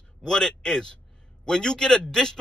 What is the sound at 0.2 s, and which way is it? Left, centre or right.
Speech, centre.